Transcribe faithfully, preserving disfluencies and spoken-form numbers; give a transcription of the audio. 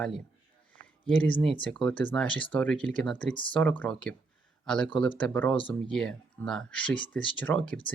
Є різниця, коли ти знаєш історію тільки на тридцять-сорок років, але коли в тебе розум є на шість тисяч років, це.